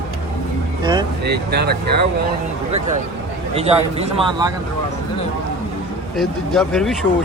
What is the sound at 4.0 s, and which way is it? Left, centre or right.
Speech, centre.